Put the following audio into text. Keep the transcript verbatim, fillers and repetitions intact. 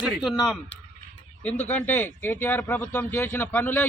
ఇస్తున్నాం. ఎందుకంటే కేటీఆర్ ప్రభుత్వం చేసిన పనులే.